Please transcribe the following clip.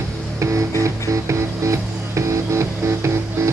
(no speech)